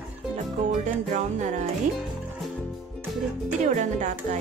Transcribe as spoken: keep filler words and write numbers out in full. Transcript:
നല്ല golden brown നിറമായി. ഒരു ഇത്തിരി കൂടെ ഒന്ന് ഡാർക്കായി.